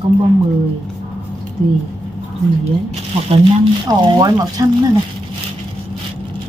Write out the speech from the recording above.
Combo 10 tùy tùy ấy, hoặc là 5. Ôi, màu xanh nữa nè.